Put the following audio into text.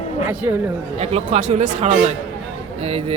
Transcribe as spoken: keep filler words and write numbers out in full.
আশি হলে হবে। এক লক্ষ আশি হলে ছাড়া যায়। এই যে।